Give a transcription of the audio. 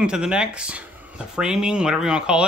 To the next, the framing, whatever you want to call